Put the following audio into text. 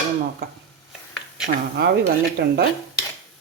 നോക്കാം. ആവി വന്നിട്ടുണ്ട്.